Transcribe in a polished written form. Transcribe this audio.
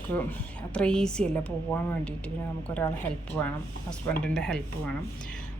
അത്ര ഈസി അല്ല പോകാൻ വേണ്ടിയിട്ട്. പിന്നെ നമുക്കൊരാൾ ഹെൽപ്പ് വേണം, ഹസ്ബൻഡിന്റെ ഹെൽപ്പ് വേണം.